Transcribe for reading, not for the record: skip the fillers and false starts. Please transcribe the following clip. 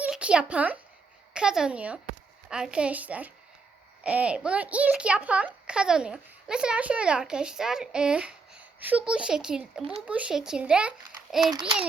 İlk yapan kazanıyor arkadaşlar. Bunu ilk yapan kazanıyor. Mesela şöyle arkadaşlar. Şu bu şekilde, bu bu şekilde diyelim.